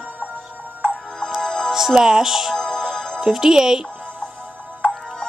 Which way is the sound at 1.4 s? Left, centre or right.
Centre.